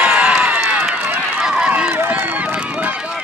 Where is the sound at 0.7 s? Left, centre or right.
Right.